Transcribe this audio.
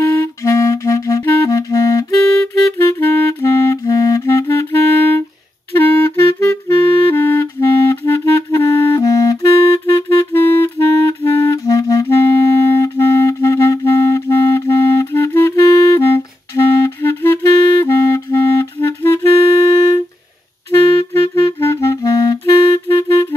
(no speech)